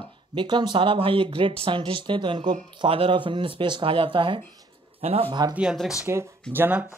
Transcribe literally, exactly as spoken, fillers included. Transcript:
विक्रम साराभाई एक great scientist थे, तो इनको father of Indian space कहा जाता है, है ना, भारतीय अंतरिक्ष के जनक।